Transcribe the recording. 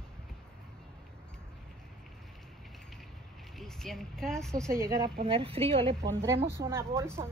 Y si en caso se llegara a poner frío, le pondremos una bolsa.